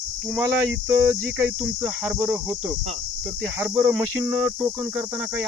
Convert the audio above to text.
तुम्हाला इथं जे काही तुमचं हरभरं होतं, तर ते हरभरं मशीन टोकन करताना काही